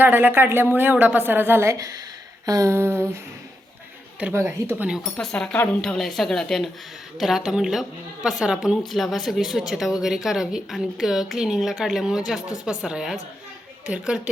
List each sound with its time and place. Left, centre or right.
0.0 s a woman's voice: right
2.5 s a sound: right
2.7 s a sound: right
4.2 s speech: right
5.2 s speech: centre
8.9 s speech: centre